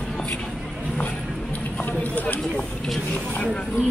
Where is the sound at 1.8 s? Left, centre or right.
Left.